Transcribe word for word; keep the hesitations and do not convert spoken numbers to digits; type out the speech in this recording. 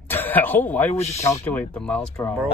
Oh, why would you calculate the miles per hour?